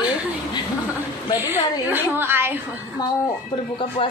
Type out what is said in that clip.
Mbak Dewi hari ini mau berbuka puasa.